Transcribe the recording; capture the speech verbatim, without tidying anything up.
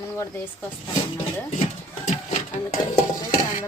కూడా తీసుకొస్తానన్నాడు. అందుకని చెప్పేసి అందరం.